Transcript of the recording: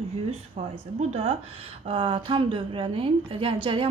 100%. Bu da tam dövrənin, yəni cərəyan.